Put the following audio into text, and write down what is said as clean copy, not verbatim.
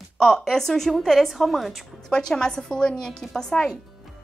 Ó, surgiu um interesse romântico. Você pode chamar essa fulaninha aqui pra sair.